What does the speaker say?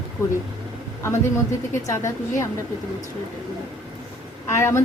করি। আমাদের মধ্যে থেকে চাঁদা তুলে আমরা প্রতি বছর এটা করি। আর আমাদের।